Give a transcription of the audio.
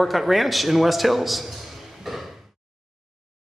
Orcutt Ranch in West Hills.